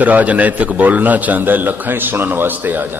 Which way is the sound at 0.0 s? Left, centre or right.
Right.